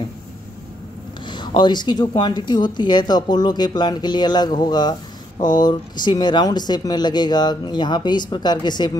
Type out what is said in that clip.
और इसकी जो क्वांटिटी होती है तो अपोलो के प्लांट के लिए अलग होगा और किसी में राउंड शेप में लगेगा, यहाँ पे इस प्रकार के शेप में।